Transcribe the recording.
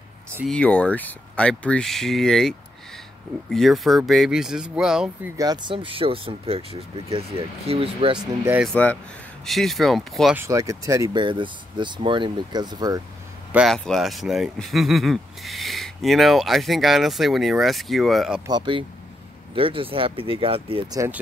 To yours. I appreciate your fur babies as well. If you got some, show some pictures, because yeah, Kiwi's resting in Daddy's lap. She's feeling plush like a teddy bear this morning because of her bath last night. You know, I think honestly when you rescue a puppy, they're just happy they got the attention.